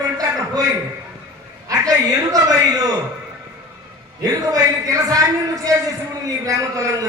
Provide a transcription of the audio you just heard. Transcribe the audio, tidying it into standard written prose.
అంటే అక్కడ పోయింది. అట్లా ఎరుక బయలు, ఎరుక బయలు తిలసామ్యము చేసి చూడు నీ భ్రమ తొలంగా.